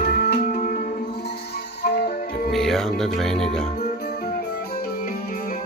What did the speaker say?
Nicht mehr und nicht weniger.